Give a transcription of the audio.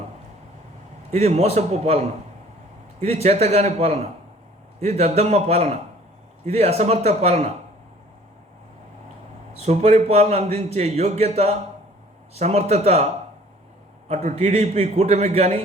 ఇది మోసపు పాలన, ఇది చేతగాని పాలన, ఇది దద్దమ్మ పాలన, ఇది అసమర్థ పాలన. సుపరిపాలన అందించే యోగ్యత, సమర్థత అటు టీడీపీ కూటమికి కానీ.